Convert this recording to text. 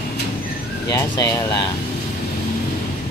Giá xe là.